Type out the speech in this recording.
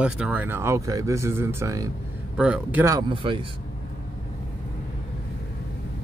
Right now. Okay, this is insane. Bro, get out of my face.